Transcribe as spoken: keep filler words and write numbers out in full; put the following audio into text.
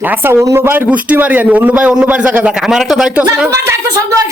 আচ্ছা, অন্য ভাইয়ের গোষ্ঠী মারি আমি, অন্য ভাই অন্য ভাইয়ের জায়গা যাক, আমার একটা দায়িত্ব আছে না? না, তোমার দায়িত্ব সব।